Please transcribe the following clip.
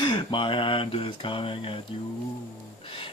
My hand is coming at you.